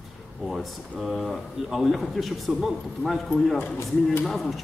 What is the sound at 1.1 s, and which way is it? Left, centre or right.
A man's voice, centre.